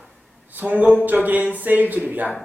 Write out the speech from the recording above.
성공적인 세일즈를 위한